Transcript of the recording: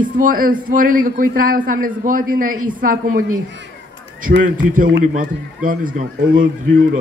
Stvorili ga koji traje 18 godina i svakom od njih. ჩვენ თითოეული მათგანისგან ყოველდღიურად.